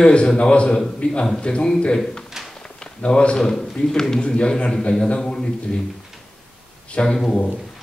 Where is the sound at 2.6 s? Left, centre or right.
Centre.